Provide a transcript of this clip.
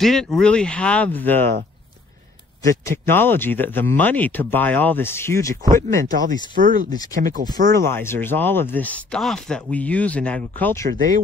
didn't really have the technology, the money to buy all this huge equipment, all these chemical fertilizers, all of this stuff that we use in agriculture. They